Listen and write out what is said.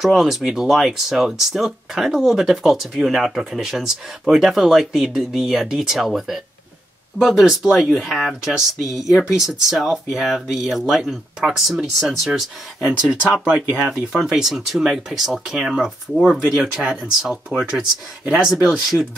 Strong as we'd like, so it's still kind of a little bit difficult to view in outdoor conditions, but we definitely like the detail with it. Above the display, you have just the earpiece itself, you have the light and proximity sensors, and to the top right, you have the front-facing 2 megapixel camera for video chat and self-portraits. It has the ability to shoot